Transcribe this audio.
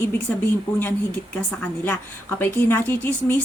Ibig sabihin po niyan, higit ka sa kanila. Kapag ikay nachichismis,